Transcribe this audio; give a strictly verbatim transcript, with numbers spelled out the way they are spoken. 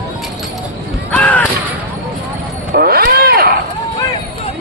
ఆ!